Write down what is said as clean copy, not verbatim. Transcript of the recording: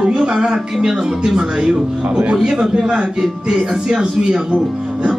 Oyoka kaka kimia na motema na yo, okoyeba mpe kaka ke te asi azwi yango.